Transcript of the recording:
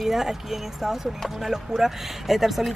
Vida aquí en Estados Unidos es una locura estar solita.